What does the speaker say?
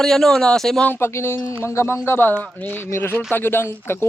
Mariano na sa imong pagkining mangga-mangga ba ni mi resulta gyud ang.